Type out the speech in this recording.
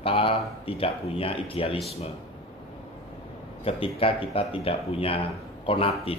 Kita tidak punya idealisme, ketika kita tidak punya konatif.